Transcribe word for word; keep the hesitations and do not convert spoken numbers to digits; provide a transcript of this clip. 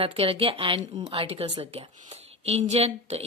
क्या लग गया? एन आर्टिकल्स लग गया। इंजन तो।